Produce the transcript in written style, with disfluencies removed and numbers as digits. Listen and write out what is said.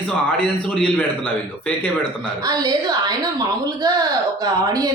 Audience real పెడుతున్నారు, వీళ్ళు ఫేకే పెడుతున్నారు. లేదు, ఆయన మామూలుగా ఒక ఆడియన్స్.